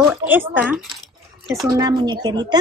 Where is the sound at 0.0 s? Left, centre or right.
Centre.